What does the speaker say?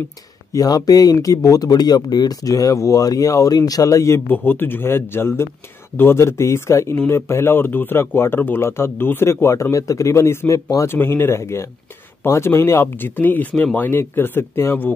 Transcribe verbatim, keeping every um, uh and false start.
यहाँ पे इनकी बहुत बड़ी अपडेट्स जो है वो आ रही हैं और इंशाल्लाह ये बहुत जो है जल्द दो हज़ार तेईस का इन्होंने पहला और दूसरा क्वार्टर बोला था, दूसरे क्वार्टर में तकरीबन इसमें पाँच महीने रह गए हैं। पाँच महीने आप जितनी इसमें माइनिंग कर सकते हैं वो।